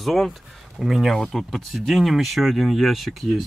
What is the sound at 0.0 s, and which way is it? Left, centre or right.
Speech, centre.